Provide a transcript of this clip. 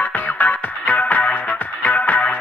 (no speech)